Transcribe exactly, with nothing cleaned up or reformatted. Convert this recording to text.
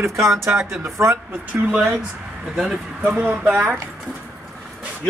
Of contact in the front with two legs, and then if you come on back,